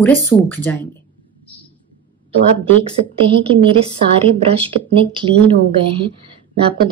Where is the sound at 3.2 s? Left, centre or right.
Centre.